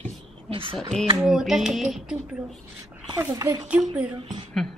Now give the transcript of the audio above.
So A and Whoa, that's a B. big Jupiter. That's a big Jupiter.